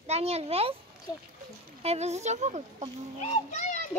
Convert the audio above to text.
Daniel, vezi? Ce? Ai văzut ce-a făcut?